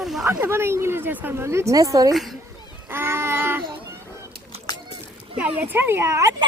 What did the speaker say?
Anne, bana İngilizce sorma lütfen. Ne sorayım? Ya yeter ya. Anne.